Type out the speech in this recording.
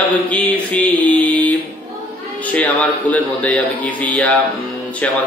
ফি, সে আমার কুলের মধ্যে, ইয়াবকি ফিয়া, সে আমার।